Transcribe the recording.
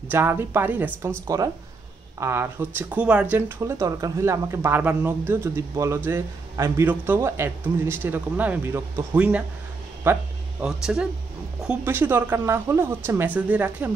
যারই পারি রেসপন্স করার। আর হচ্ছে খুব আর্জেন্ট হলে দরকার হলে আমাকে বারবার নক দিও। যদি বলো যে আমি বিরক্ত হবো, একদমই জিনিসটা এরকম না, আমি বিরক্ত হই না। বাট হচ্ছে যে খুব বেশি দরকার না হলে হচ্ছে মেসেজ দিয়ে রাখি, আমি।